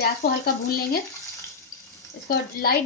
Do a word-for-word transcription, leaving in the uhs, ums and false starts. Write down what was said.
प्याज को हल्का भून लेंगे, इसको लाइट।